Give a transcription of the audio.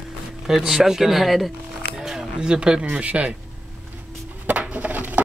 Paper mache. Shrunken head. Yeah, these are paper mache.